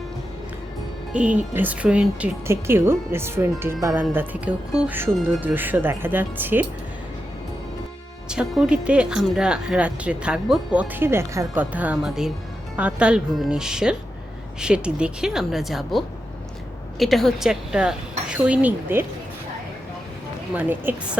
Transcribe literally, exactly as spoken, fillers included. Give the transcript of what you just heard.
এই রেস্টুরেন্টটির থেকেও, রেস্টুরেন্টটির বারান্দা থেকেও খুব সুন্দর দৃশ্য দেখা যাচ্ছে। চাকরিতে আমরা রাত্রে থাকব। পথে দেখার কথা আমাদের পাতাল ভুবনেশ্বর, সেটি দেখে আমরা যাব। এটা হচ্ছে একটা সৈনিকদের, মানে এক্স।